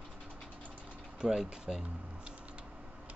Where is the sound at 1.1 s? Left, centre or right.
Centre.